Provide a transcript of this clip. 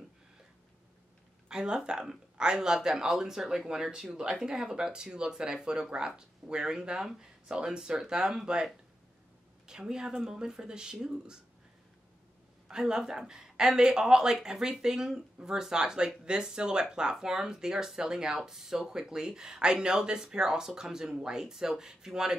I love them. I love them. I'll insert like one or two. I think I have about two looks that I photographed wearing them, so I'll insert them, but can we have a moment for the shoes? I love them. And they all, like everything Versace, like this silhouette platforms, they are selling out so quickly. I know this pair also comes in white, so if you want to